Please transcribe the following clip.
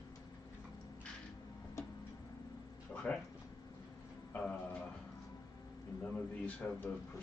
Okay. None of these have the.